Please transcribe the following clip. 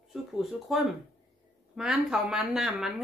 สู่ผู้สู่คน หมานข้าวหมานน้ำ หมานเง